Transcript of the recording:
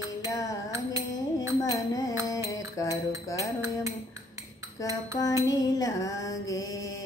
लागे मन, कारो कारो यमुना का पानी लागे।